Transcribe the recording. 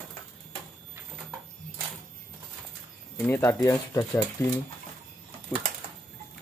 Ini tadi yang sudah jadi nih.